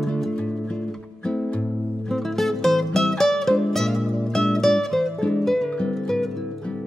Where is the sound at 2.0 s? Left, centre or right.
Centre.